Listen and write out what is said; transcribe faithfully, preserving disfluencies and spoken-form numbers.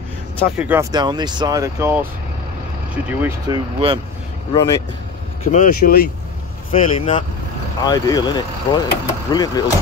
Tachograph down this side, of course, should you wish to um, run it commercially. Failing that, ideal, isn't it? Brilliant little